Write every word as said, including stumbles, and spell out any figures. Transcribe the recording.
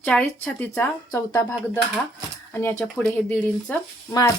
चाळीस छातीचा चौथा भाग दहा आणि याच्या पुढे हे दीड इंच मार्जिन.